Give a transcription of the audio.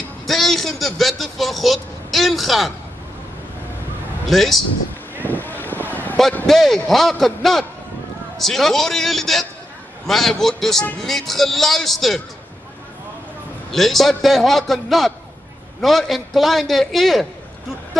Tegen de wetten van God ingaan. Lees. But they hearken not. Zie, horen jullie dit? Maar er wordt dus niet geluisterd. Lees. But they hearken not, nor incline their ear to